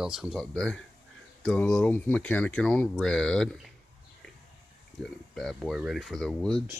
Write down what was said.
Else comes out today. Doing a little mechanicking on red. Getting a bad boy ready for the woods.